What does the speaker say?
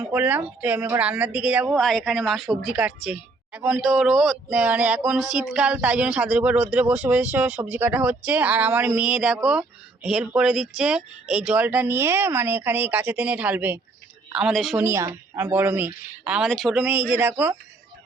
করলাম, তো আমি এখন রান্নার দিকে যাব। আর এখানে মা সবজি কাটছে। এখন তো রোদ, মানে এখন শীতকাল, তাই জন্য ছাদের উপর রোদ্রে বসে বসে সবজি কাটা হচ্ছে। আর আমার মেয়ে দেখো হেল্প করে দিচ্ছে, এই জলটা নিয়ে মানে এখানে গাছে টেনে ঢালবে আমাদের সোনিয়া, আমার বড় মেয়ে। আর আমাদের ছোটো মেয়ে এই যে দেখো।